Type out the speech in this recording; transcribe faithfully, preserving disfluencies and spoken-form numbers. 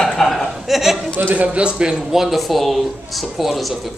But, but they have just been wonderful supporters of the